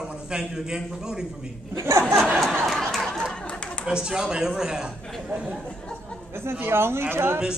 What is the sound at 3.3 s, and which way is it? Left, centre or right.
Chatter, left.